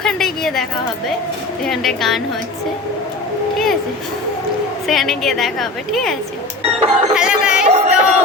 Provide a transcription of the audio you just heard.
ওখানটায় গিয়ে দেখা হবে, যেখানটায় গান হচ্ছে, ঠিক আছে, সেখানে গিয়ে দেখা হবে, ঠিক আছে। হ্যালো গাইস, তো।